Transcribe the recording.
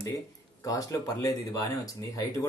కాస్ట్లో పర్లేదు, ఇది బాగానే వచ్చింది. హైట్ కూడా.